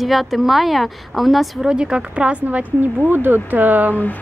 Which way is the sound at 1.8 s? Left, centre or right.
Centre.